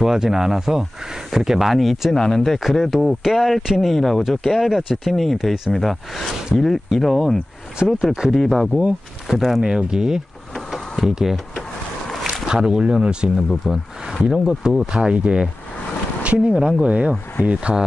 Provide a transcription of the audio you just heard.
좋아하진 않아서 그렇게 많이 있진 않은데, 그래도 깨알 튜닝이라고 하죠. 깨알같이 튜닝이 되어 있습니다. 이런 스로틀 그립하고 그 다음에 여기 이게 발을 올려놓을 수 있는 부분, 이런 것도 다 이게 튜닝을 한 거예요. 이게 다.